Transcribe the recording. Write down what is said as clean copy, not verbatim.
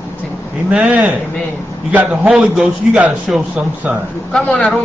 Kutenda. Amen. Amen. You got the Holy Ghost, you got to show some sign. Kama una Roho.